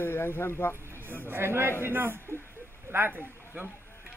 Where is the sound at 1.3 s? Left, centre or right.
Right.